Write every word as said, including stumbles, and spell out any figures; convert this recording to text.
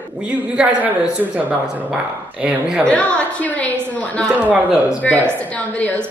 You, you guys haven't a Supercell Balance in a while, and we haven't. We've done a lot of Q and A's and whatnot. We've done a lot of those. Very sit down videos.